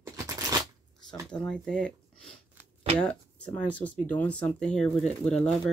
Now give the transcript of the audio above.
Something like that. Yep. Somebody's supposed to be doing something here with a lover.